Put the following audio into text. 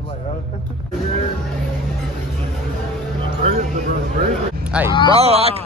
Hey, bro, I